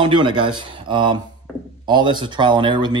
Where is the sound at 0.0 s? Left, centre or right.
Centre.